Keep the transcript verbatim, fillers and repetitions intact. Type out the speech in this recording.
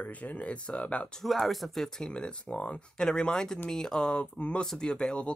Version. It's uh, about two hours and fifteen minutes long, and it reminded me of most of the available